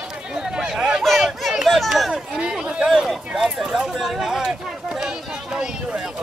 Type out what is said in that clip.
Kayla, y'all ready? All right. You're out.